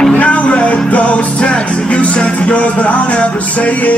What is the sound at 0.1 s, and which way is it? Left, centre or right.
Music, left.